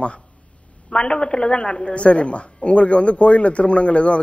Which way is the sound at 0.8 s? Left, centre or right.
Left.